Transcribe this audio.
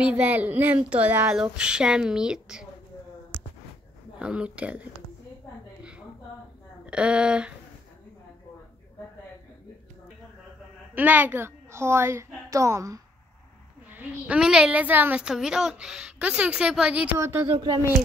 Mivel nem találok semmit, amúgy tényleg. Meghaltam. Na mindegy, lezárom ezt a videót. Köszönjük szépen, hogy itt voltatok, reméljük.